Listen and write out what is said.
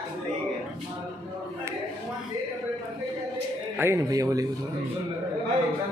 आइए ना भैया, बोलिए।